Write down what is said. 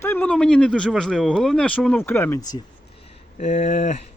Та й воно мені не дуже важливо. Головне, що воно в Кременці.